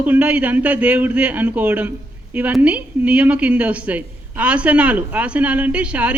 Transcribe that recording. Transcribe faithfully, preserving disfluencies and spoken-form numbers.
కాకుండా ఇదంతా దేవుడిదే అనుకోవడం, ఇవన్నీ నియమ కింద వస్తాయి. ఆసనాలు, ఆసనాలు అంటే శారీరక.